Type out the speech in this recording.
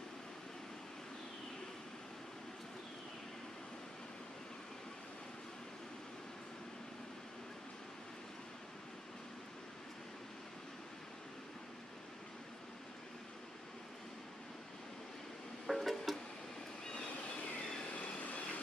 (no speech)